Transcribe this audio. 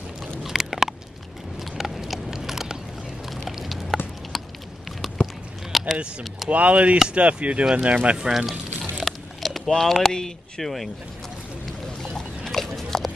That is some quality stuff you're doing there, my friend. Quality chewing.